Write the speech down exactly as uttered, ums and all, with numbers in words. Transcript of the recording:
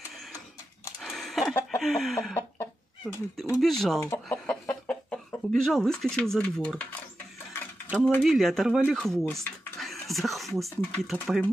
Убежал. Убежал, выскочил за двор. Там ловили, оторвали хвост. За хвост Никита поймал.